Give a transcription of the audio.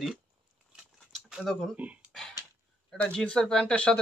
দেখুন, এটা জিন্সের প্যান্টের সাথে।